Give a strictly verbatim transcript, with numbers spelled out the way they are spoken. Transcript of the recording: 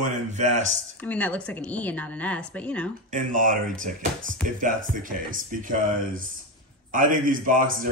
And invest. I mean, that looks like an E and not an S, but you know. In lottery tickets, if that's the case, because I think these boxes are.